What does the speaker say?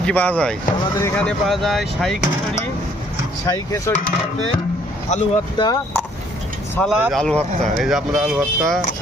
কি পাওয়া যায়? আমাদের এখানে পাওয়া যায় শাহী খিচুড়ি, শাহী খিচুড়ির সাথে আলু ভর্তা, সালাদ। এই যে আলু ভর্তা, এই যে আপনাদের আলু ভর্তা।